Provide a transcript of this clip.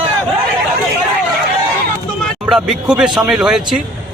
আমরা বিক্ষোভে সামিল হয়েছি।